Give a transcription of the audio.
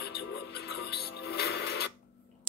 Matter what the cost.